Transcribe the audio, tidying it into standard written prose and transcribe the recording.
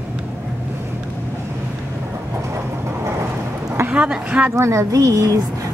I haven't had one of these.